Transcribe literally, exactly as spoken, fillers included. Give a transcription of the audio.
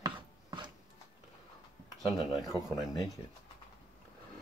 Sometimes I cook when I'm naked.